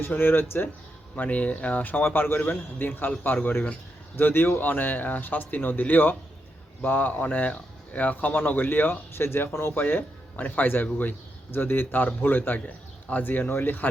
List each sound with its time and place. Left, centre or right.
0.2 s speech: left
1.1 s speech: left
4.6 s speech: left